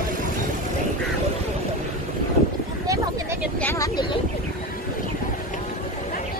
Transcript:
Em không nhìn thấy nhìn dạng làm gì vậy?